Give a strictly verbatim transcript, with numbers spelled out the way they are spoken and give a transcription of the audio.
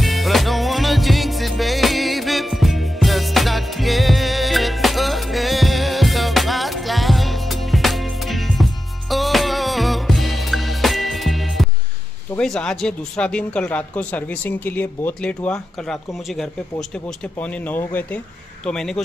But I don't wanna jinx it, baby. Let's not get ahead of my time. Oh. तो guys आज है दूसरा दिन। कल रात को सर्विसिंग के लिए बहुत लेट हुआ। कल रात को मुझे घर पे पहुंचते पहुंचते पौने नौ हो गए थे। तो मैंने कुछ।